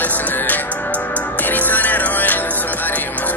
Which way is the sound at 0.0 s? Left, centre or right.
Left.